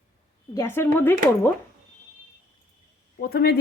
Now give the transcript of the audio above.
গ্যাসের মধ্যেই করব। প্রথমে।